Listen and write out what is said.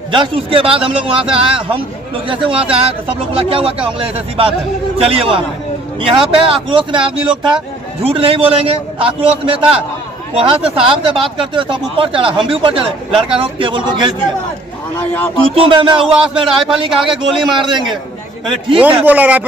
Just उसके बाद हम लोग वहाँ से आए, हम लोग जैसे वहाँ से आए तो सब लोग बोला क्या हुआ क्या, हम लोग ऐसी ऐसी बात है, चलिए वहाँ पे। यहाँ पे आक्रोश में आदमी लोग था, झूठ नहीं बोलेंगे, आक्रोश में था। वहाँ से साहब से बात करते हुए सब ऊपर चढ़ा, हम भी ऊपर चढ़े, लड़का लोग टेबल को घेर दिया। तू तू मैं मैं हुआ, उसमें राइफल निकाल के गोली मार देंगे। बोले ठीक है। कौन बोला राइफल?